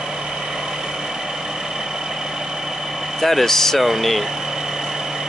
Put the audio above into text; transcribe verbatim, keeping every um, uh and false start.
That is so neat.